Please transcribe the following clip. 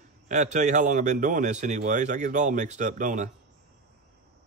I tell you how long I've been doing this anyways. I get it all mixed up, don't I?